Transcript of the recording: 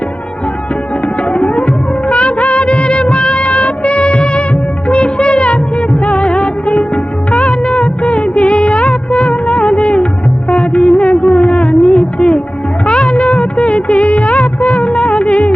আধারের মায়াতে মিশে আছে ছায়াতে, আলোতে যে আপনারে পারি না গোড়া নিতে, আলোতে যে আপনারে।